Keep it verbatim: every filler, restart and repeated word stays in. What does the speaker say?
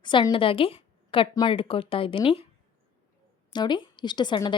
ಸಣ್ಣದಾಗಿ ಕಟ್ ಮಾಡಿ ಇಟ್ಕೊಳ್ತಾ ಇದ್ದೀನಿ. ನೋಡಿ, ಇಷ್ಟು ಸಣ್ಣದಾಗಿ.